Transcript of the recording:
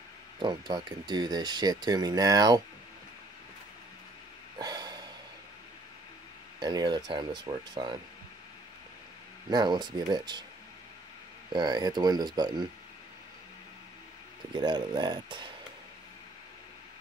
Don't fucking do this shit to me now. Any other time this worked fine. Now it wants to be a bitch. Alright, hit the Windows button to get out of that.